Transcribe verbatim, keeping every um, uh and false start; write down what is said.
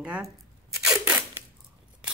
Venga.